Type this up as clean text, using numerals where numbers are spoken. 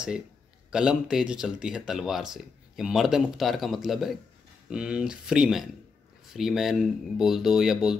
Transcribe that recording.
से, कलम तेज चलती है तलवार से। ये मर्द मुख्तार का मतलब है free man, free man बोल दो या बोल।